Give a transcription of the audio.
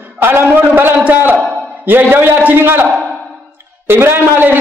A la moolu balanta a la, i ye jawuyaa tiliŋ a la. Ibrahima alayhi.